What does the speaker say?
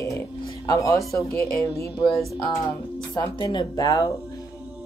I'm also getting Libras, something about